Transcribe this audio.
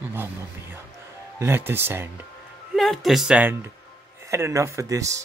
Mamma mia. Let this end. Let this end. Had enough of this.